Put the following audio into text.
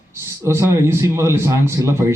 Sir, ಈ ಸಿನಿಮಾದಲ್ಲಿ songs ಇಲ್ಲ, ಫೈಟ್.